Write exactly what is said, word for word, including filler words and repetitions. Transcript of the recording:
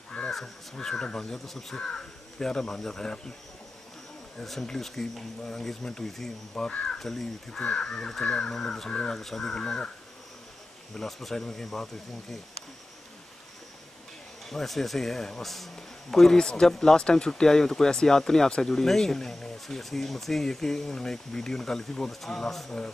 बड़ा सब सबसे छोटा भांजा तो सबसे प्यारा भांजा था यहाँ पे। रिसेंटली उसकी एंगेजमेंट हुई थी, बात चली हुई थी, तो बोला चलो नवंबर दिसंबर में आके शादी कर लूँगा। बिलासपुर साइड में कहीं बात हुई थी उनकी। तो ऐसे ऐसे ही है बस। कोई रीस जब लास्ट टाइम छुट्टी आई हो तो कोई ऐसी याद तो नहीं आपसे जुड़ी? नहीं नहीं नहीं, ऐसी ऐसी मतलब ये कि उन्होंने एक वीडियो निकाली थी बहुत अच्छी लास्ट।